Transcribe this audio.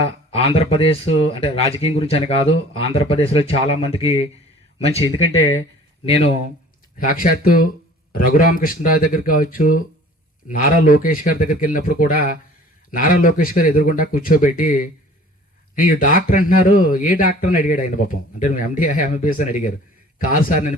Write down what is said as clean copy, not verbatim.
ఆంధ్రప్రదేశ్ అంటే రాజకీయం గురించి అని కాదు, ఆంధ్రప్రదేశ్లో చాలా మందికి మంచి. ఎందుకంటే నేను సాక్షాత్తు రఘురామకృష్ణరాజు దగ్గర కావచ్చు, నారా లోకేష్ గారి దగ్గరికి వెళ్ళినప్పుడు కూడా నారా లోకేష్ గారు ఎదురుగుండా కూర్చోబెట్టి, నేను డాక్టర్ అంటున్నారు, ఏ డాక్టర్ అని అడిగాడు ఆయన పాపం. అంటే నువ్వు ఎండి ఎంబీబీఎస్ అని అడిగారు. కాదు సార్, నేను.